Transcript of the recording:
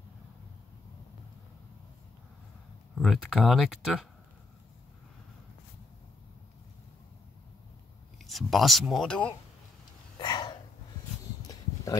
Red connector. It's bus module. Now